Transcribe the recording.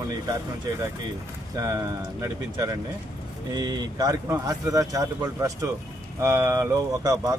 ఈ కార్యక్రమం చేయడానికి నడిపించారండి. ఈ కార్యక్రమం ఆశ్రిత చారిటబుల్ ట్రస్ట్ లో ఒక భాగం.